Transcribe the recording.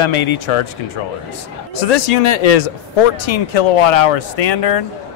M80 charge controllers. So this unit is 14 kilowatt hours standard.